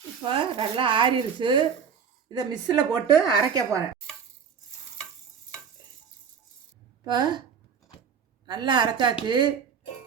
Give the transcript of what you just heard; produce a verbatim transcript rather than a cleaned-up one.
இப்போ நல்லா ஆறிடுச்சு. இதை மிக்சியில் போட்டு அரைக்க போகிறேன். இப்போ நல்லா அரைச்சாச்சு.